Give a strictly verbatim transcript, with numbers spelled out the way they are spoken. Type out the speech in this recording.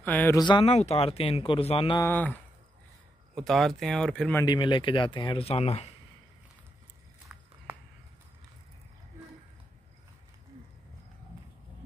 रोज़ाना उतारते हैं इनको, रोज़ाना उतारते हैं और फिर मंडी में लेके जाते हैं रोज़ाना।